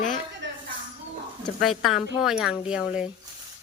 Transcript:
และ จะไปตามพ่ออย่างเดียวเลย